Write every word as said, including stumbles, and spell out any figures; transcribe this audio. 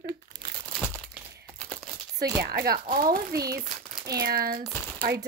So yeah, I got all of these, and I